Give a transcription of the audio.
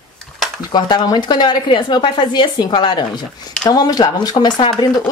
A gente cortava muito quando eu era criança, meu pai fazia assim com a laranja. Então vamos lá, vamos começar abrindo